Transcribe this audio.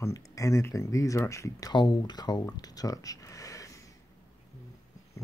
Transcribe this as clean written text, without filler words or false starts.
On anything. These are actually cold, cold to touch.